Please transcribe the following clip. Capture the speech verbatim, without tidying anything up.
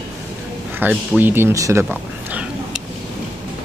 还不一定吃得饱。